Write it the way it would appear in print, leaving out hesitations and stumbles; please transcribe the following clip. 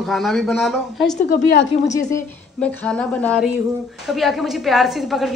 खाना भी बना लो। हर्ष तो कभी आके मुझे ऐसे, मैं खाना बना रही हूँ, कभी आके मुझे प्यार से पकड़ के।